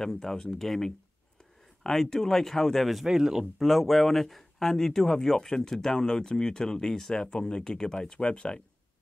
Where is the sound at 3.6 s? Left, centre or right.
Centre; by 8.6 s left.